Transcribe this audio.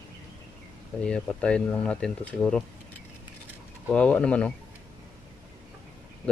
Kaya patayin lang natin to siguro. Kawawa naman oh.